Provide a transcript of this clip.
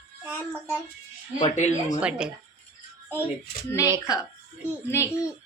પટેલ. પટેલ. નેક નેક.